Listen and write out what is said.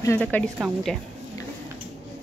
तक का डिस्काउंट है।